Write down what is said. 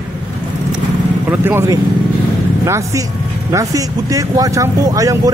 Korang tengok sini. Nasi putih kuah campur ayam goreng.